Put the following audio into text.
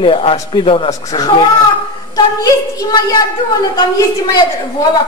А СПИДа у нас, к сожалению. Там есть и моя доля, там есть и моя доля. Вова.